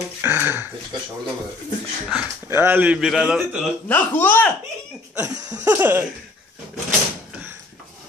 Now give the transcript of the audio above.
Teďka šordomer. Ali biradar. Na.